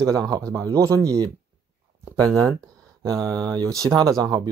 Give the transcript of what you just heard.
这个账号是吧？如果说你本人有其他的账号，比